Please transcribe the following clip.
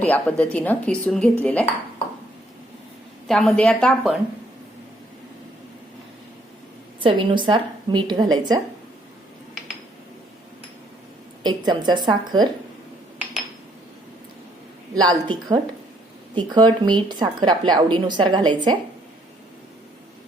या पद्धतीनं किसून घेतलेलं आहे. त्यामध्ये आता आपण चवीनुसार मीठ घालायचं, 1 चमचा साखर, लाल तिखट, तिखट मीठ साखर आपल्या आवडीनुसार घालायचं आहे.